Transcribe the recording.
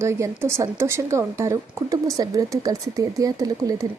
ఎంతో సంతోషంగా ఉంటారు. కుటుంబ సభ్యులతో కలిసి తీర్థయాత్రలకు లేదంటే